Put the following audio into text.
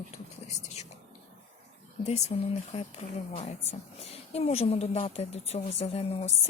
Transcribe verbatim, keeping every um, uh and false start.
Тут листячко. Десь воно нехай проривається. І можемо додати до цього зеленого.